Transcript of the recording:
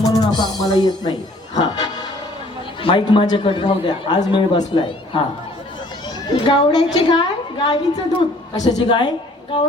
म्हणू नका, मला येत नाही. हा, माईक माझ्याकडे राहू द्या, आज मेळ बसलाय. हा. गावड्याची गाय, गावीचं दूध. कशाची गाय?